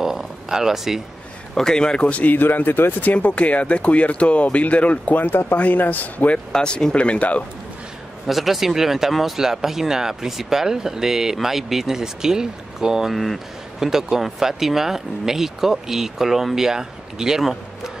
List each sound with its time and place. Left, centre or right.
0.0 s a sound: centre
1.5 s speech: centre; by 2.3 s left
2.3 s speech: left
5.2 s speech: left
5.6 s a man's voice: left
6.3 s speech: centre
8.3 s speech: centre
13.1 s speech: centre